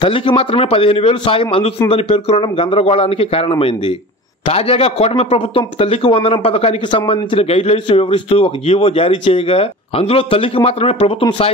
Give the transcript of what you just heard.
తల్లికి మాత్రమే 15,000 సాయం అందుతుందని పేర్కొనడం గందరగోళానికి కారణమైంది. తాజాగా కూటమి ప్రభుత్వం తల్లికి వందనం పథకానికి సంబంధించిన గైడ్ లైన్స్ వివరిస్తూ ఒక జీవో జారీ చేయగా అందులో తల్లికి మాత్రమే ప్రభుత్వం సాయం